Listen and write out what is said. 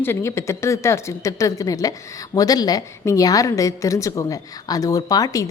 சொன்னீங்க. இப்போ திட்டுறதுக்கு தான் வச்சு, திட்டுறதுக்குன்னு இல்லை. முதல்ல நீங்கள் யாருன்றது தெரிஞ்சுக்கோங்க. அந்த ஒரு பாட்டி.